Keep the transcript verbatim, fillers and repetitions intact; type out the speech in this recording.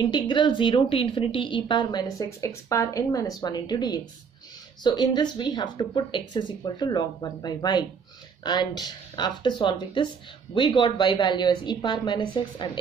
Integral zero to infinity e power minus x x power n minus one into dx. So in this we have to put x is equal to log one by y, and after solving this we got y value as e power minus x and